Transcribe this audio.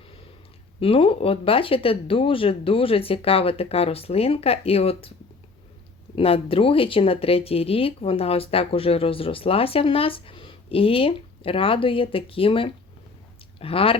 Ну, от бачите, дуже-дуже цікава така рослинка. І от на другий чи на третій рік вона ось так уже розрослася в нас і радує такими гарними.